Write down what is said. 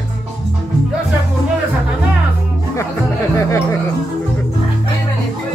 Ya se acordó de Satanás.